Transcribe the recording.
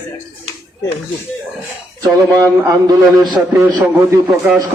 চলমান আন্দোলনের সাথে সংহতি প্রকাশ।